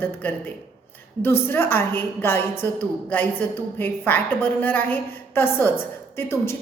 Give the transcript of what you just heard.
करते. दुसरं आहे गाईचं तूप. गाईचं तूप हे फॅट बर्नर आहे, तसंच ते तुमची